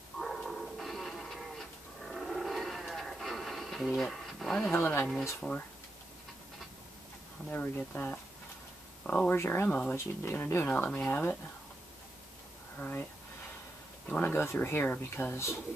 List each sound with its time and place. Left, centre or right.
0.2 s dog: centre
4.7 s speech: left
5.4 s speech: centre
7.5 s speech: left
9.3 s speech: left
10.7 s speech: centre
12.7 s speech: left
14.0 s speech: left
14.3 s speech: left
15.3 s speech: left